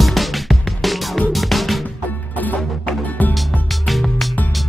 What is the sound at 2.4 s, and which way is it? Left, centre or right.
Music, left.